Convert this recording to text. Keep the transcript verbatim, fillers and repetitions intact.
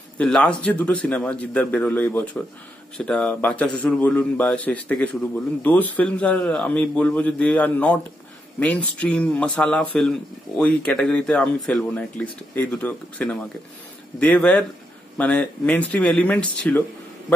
যে লাস্ট যে দুটো সিনেমা জিৎদার বেরোলো এই বছর, সেটা বাচ্চা শ্বশুর বলুন বা শেষ থেকে শুরু বলুন, those films আর আমি বলবো যে they are not mainstream masala film. ওই ক্যাটাগরিতে আমি ফেলবো না অ্যাটলিস্ট এই দুটো সিনেমাকে। They were মানে main stream elements ছিল।